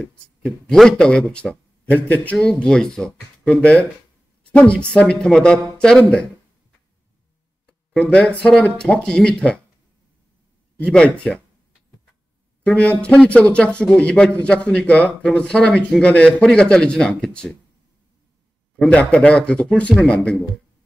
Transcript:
이렇게 누워있다고 해봅시다. 벨트에 쭉 누워있어. 그런데 1024m마다 자른대. 그런데 사람이 정확히 2m야. 2바이트야. 그러면 1024도 짝수고 2바이트도 짝수니까 그러면 사람이 중간에 허리가 잘리지는 않겠지. 그런데 아까 내가 그래서 홀수를 만든 거예요.